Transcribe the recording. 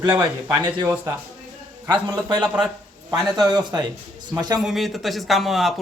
कुठल्या पाहिजे पाण्याची व्यवस्था खास म्हणलं तर पहिला पाण्याचा व्यवस्था आहे. स्मशानभूमी तर तशीच कामं.